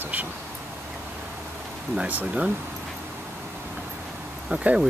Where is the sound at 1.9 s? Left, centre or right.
Right.